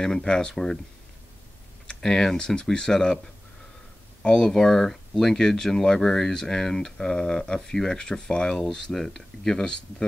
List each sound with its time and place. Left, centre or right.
0.0 s speech: centre
1.9 s speech: centre
4.2 s speech: centre